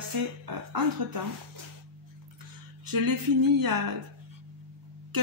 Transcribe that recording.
Entre temps. Je l'ai fini il y a